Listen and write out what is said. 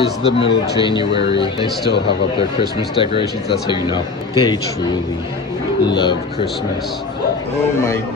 It's the middle of January. They still have up their Christmas decorations. That's how you know they truly love Christmas. Oh my